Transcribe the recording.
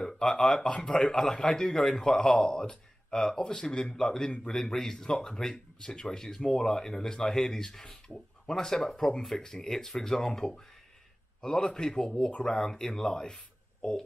I'm very, I do go in quite hard. Obviously within reason. It's not a complete situation. It's more like, listen, I hear these. When I say about problem fixing, it's, for example, a lot of people walk around in life or